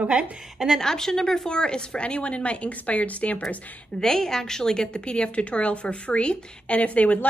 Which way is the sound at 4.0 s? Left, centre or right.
Centre.